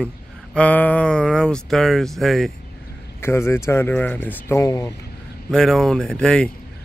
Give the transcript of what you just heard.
Oh, that was Thursday, because it turned around and stormed later on that day.